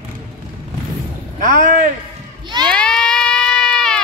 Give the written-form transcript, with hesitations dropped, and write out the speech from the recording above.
Nice! Yeah!